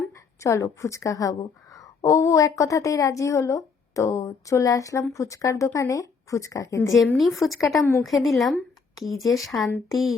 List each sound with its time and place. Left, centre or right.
0.4 s a woman's voice: left
7.2 s a woman's voice: centre